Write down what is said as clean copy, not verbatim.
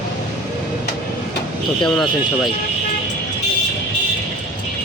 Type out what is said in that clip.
তো কেমন আছেন সবাই?